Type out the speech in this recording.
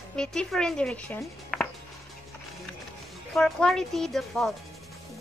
With different direction. For clarity, default.